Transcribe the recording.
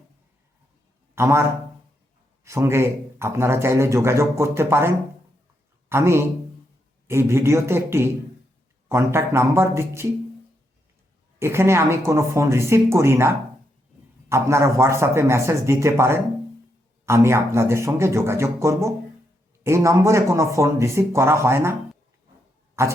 আমার সঙ্গে আপনারা চাইলে যোগাযোগ করতে পারেন। আমি এই ভিডিওতে একটি কন্ট্যাক্ট নাম্বার দিচ্ছি। এখানে আমি কোনো ফোন রিসিভ করি না, আপনারা হোয়াটসঅ্যাপে মেসেজ দিতে পারেন, আমি আপনাদের সঙ্গে যোগাযোগ করব। এই নম্বরে কোনো ফোন রিসিভ করা হয় না।